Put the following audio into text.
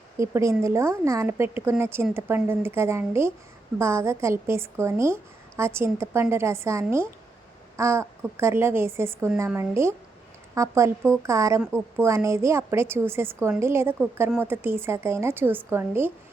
ఇప్పుడు ఇందులో నానబెట్టుకున్న చింతపండు ఉంది కదండి, బాగా కలిపేసుకొని ఆ చింతపండు రసాన్ని ఆ కుక్కర్లో వేసేసుకుందామండి. ఆ పలుపు, కారం, ఉప్పు అనేది అప్పుడే చూసేసుకోండి, లేదా కుక్కర్ మూత తీసాకైనా చూసుకోండి.